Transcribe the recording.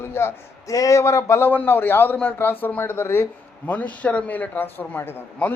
ದೇವರ ಬಲವನ್ನು ಅವ್ರು ಯಾವ್ದ್ರ ಮೇಲೆ ಟ್ರಾನ್ಸ್ಫರ್ ಮಾಡಿದಾರೆ? ಮನುಷ್ಯರ ಮೇಲೆ ಟ್ರಾನ್ಸ್ಫರ್ ಮಾಡಿದ್ದಾರೆ.